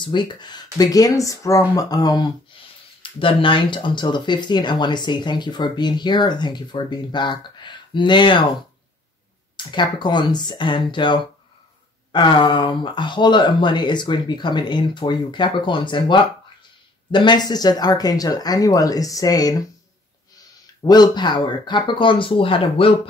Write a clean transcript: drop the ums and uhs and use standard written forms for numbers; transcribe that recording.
Week begins from the 9th until the 15th. I want to say thank you for being here. Thank you for being back. Now, Capricorns, and a whole lot of money is going to be coming in for you, Capricorns. And what the message that Archangel Anael is saying, willpower. Capricorns who had a willpower.